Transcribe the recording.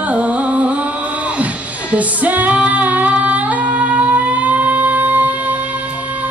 The sound.